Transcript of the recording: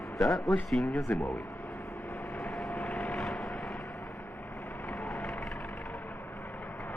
Та осінньо-зимовий.